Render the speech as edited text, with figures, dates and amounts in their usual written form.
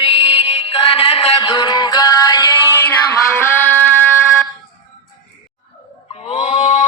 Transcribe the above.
కనకదుర్గాయై నమః.